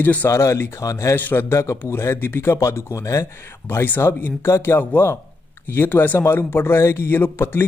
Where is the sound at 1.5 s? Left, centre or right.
Left.